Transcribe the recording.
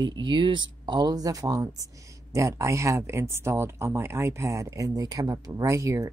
Use all of the fonts that I have installed on my iPad, and they come up right here.